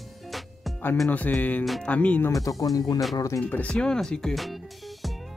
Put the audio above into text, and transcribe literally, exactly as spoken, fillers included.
Al menos en, a mí no me tocó ningún error de impresión, así que.